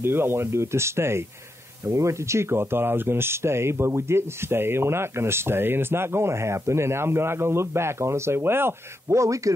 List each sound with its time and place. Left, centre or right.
0.0 s speech: right